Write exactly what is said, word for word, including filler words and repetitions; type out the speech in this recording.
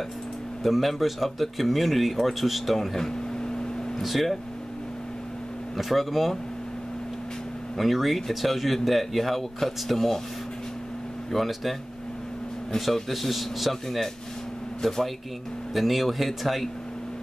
The members of the community are to stone him. You see that? And furthermore, when you read, it tells you that Yahweh cuts them off. You understand? And so this is something that the Viking, the Neo-Hittite,